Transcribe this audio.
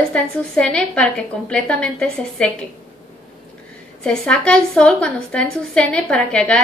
Está en su cenit para que completamente se seque. Se saca el sol cuando está en su cenit para que agarre.